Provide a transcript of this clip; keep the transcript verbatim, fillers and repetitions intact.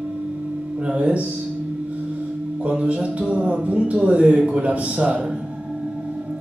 Una vez, cuando ya estuvo a punto de colapsar,